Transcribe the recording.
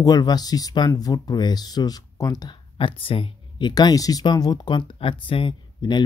Google va suspendre votre compte AdSense. Et quand il suspend votre compte AdSense, vous n'allez